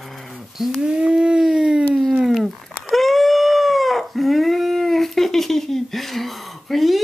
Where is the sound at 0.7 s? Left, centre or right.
Centre.